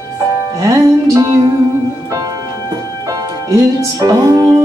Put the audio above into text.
And you, it's all.